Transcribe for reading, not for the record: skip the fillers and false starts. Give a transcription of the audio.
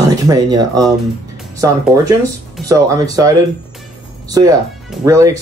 Sonic Mania, Sonic Origins. So I'm excited. So yeah, really